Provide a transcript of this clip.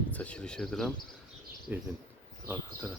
çəkiliş edirəm. Evin arxa tərəfi.